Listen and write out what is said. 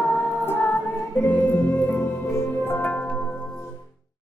Alegría.